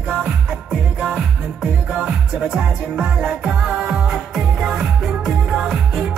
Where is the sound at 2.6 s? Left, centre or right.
Centre.